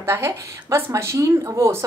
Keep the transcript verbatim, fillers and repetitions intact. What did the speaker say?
है। बस मशीन वो।